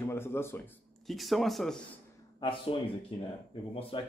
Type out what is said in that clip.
Uma dessas ações. O que que são essas ações aqui, né? Eu vou mostrar.